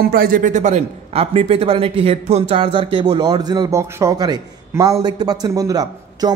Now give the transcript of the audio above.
প্রাইজে পেতে পারেন। আপনি পেতে পারেন একটি headphone, charger, cable, original box সহকারে। মাল দেখতে পাচ্ছেন বন্ধুরা।